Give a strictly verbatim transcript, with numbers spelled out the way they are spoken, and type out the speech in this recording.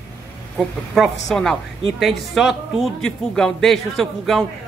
Profissional, entende só tudo de fogão. Deixa o seu fogão.